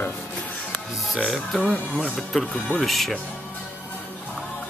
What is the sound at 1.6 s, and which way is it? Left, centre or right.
Speech, centre.